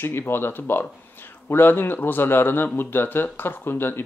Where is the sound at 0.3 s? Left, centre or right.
Left.